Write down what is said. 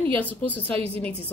You're supposed to start using it is